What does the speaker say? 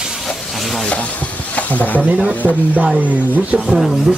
อันนี้ลอยปะ อันดับตอนนี้นะครับเป็นไดวิชภูมิ